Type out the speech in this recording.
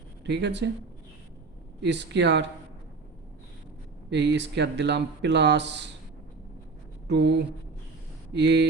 ঠিক আছে? স্কোয়ার, এই স্কোয়ার দিলাম, প্লাস টু এ।